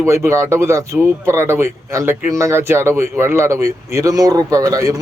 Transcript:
Vibe അടവ് super അടവ്, നല്ല കിണ്ണം കാച്ചി അടവ്, വെള്ള അടവ്, 200 രൂപ വില.